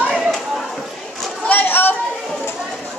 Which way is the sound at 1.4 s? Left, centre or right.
Left.